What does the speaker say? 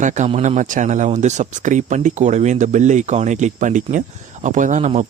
மறக்காமல் நம்ம சேனலை வந்து சப்ஸ்கிரைப் பண்ணி கூடவே இந்த பெல் ஐக்கானை கிளிக் பண்ணிக்கங்க. அப்போ தான் நம்ம